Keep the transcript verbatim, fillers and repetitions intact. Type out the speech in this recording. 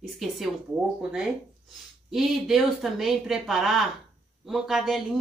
Esquecer um pouco, né? E Deus também preparar uma cadelinha.